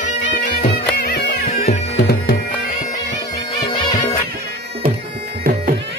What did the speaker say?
(no speech)